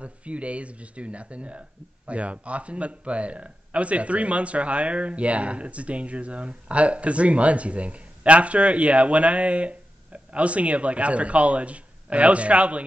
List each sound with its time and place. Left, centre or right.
0.0 s speech: right